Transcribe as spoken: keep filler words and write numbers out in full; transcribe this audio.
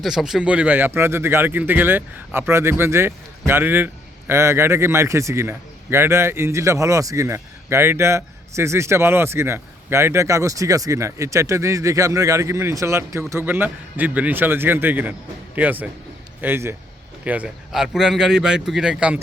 তো সবসময় বলি ভাই, আপনারা যদি গাড়ি কিনতে গেলে আপনারা দেখবেন যে গাড়ির আহ, গাড়িটা কি মাইর খেয়েছে কিনা, গাড়িটা ইঞ্জিনটা ভালো আছে কিনা, গাড়িটা চেসিসটা ভালো আছে কিনা, গাড়িটা কাগজ ঠিক আছে কিনা, এই চারটা জিনিস দেখে আপনারা গাড়ি কিনবেন, ইনশাল্লাহ ঠক- ঠকবেন না, জিতবেন ইনশাল্লাহ যেখান থেকে কিনেন। ঠিক আছে, এই যে ঠিক আছে। আর পুরান গাড়ি বাইক টুকিটাকি কাম।